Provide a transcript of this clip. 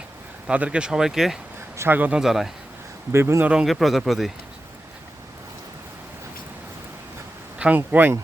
তাদেরকে সবাইকে স্বাগত জানায়। বিভিন্ন রঙের প্রজাপতি। থাংকোয়াইং।